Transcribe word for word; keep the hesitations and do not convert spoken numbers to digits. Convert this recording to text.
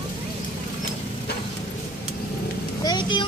So ito yung